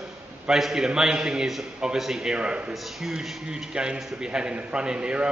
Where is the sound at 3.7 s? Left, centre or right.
Centre.